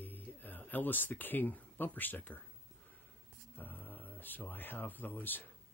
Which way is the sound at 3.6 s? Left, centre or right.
Left.